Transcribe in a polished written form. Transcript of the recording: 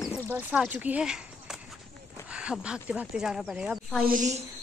तो बस आ चुकी है, अब भागते भागते जाना पड़ेगा। फाइनली।